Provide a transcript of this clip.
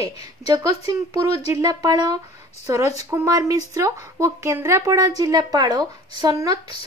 ଜଗତସିଂହପୁର ଜିଲ୍ଲାପାଳ ସରୋଜ କୁମାର ମିଶ୍ର ଓ କେନ୍ଦ୍ରାପଡ଼ା ଜିଲ୍ଲାପାଳ ସନତ।